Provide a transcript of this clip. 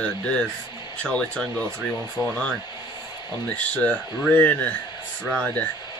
Dave, Charlie Tango 3149 on this rainy Friday.